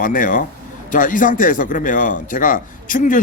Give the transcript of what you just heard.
나왔네요. 자, 이 상태에서 그러면 제가 충전